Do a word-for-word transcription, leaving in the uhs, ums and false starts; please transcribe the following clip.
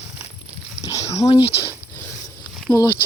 Гонять, молоть.